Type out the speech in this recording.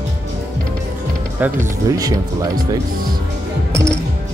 That is very shameful, Icetex.